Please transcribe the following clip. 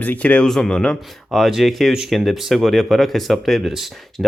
Biz 2R uzunluğunu ACK üçgeninde Pisagor yaparak hesaplayabiliriz. Şimdi